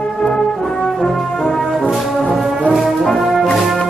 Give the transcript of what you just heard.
(no speech)